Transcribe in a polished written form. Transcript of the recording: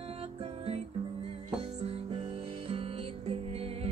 Kindness it.